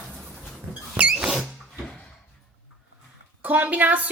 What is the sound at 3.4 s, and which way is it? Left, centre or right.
Speech, right.